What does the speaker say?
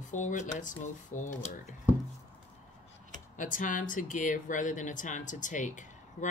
Forward, let's move forward. A time to give rather than a time to take.